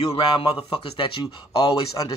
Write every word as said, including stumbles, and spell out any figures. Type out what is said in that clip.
You around motherfuckers that you always under.